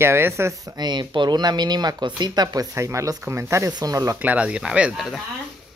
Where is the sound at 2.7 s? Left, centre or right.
Right.